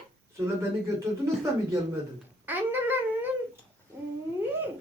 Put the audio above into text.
Söyle, beni götürdünüz de mi gelmedim? Annem annem.